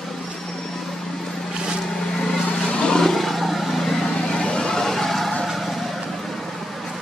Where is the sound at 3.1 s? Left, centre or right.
Centre.